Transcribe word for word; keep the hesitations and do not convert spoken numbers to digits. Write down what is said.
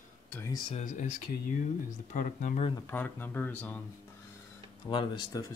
So he says S K U is the product number, and the product number is on a lot of this stuff.